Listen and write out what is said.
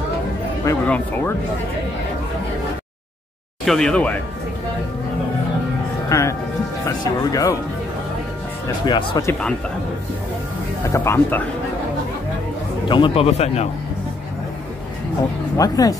Wait, we're going forward? Let's go the other way. All right, let's see where we go. Yes, we are Sweaty Bantha. Like a bantha. Don't let Boba Fett know. Oh, why could I